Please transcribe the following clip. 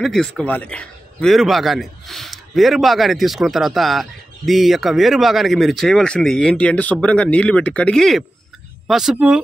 తీసుకోవాలి. వేరు భాగాన్ని తీసుకున్న తర్వాత ఈ యొక్క వేరు భాగానికి మీరు చేయవలసింది ఏంటి అంటే శుభ్రంగా నీళ్లు పెట్టి కడిగి పసుపు.